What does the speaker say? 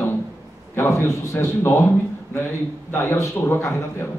Ela fez um sucesso enorme, né, e daí ela estourou a carreira dela.